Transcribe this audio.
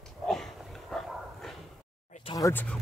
Tards.